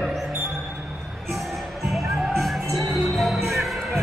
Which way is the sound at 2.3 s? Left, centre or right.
Centre.